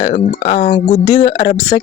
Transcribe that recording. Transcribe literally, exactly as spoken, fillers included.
ಗುದ್ದಿದ ರಬ್ಸಕ್ಕೆ.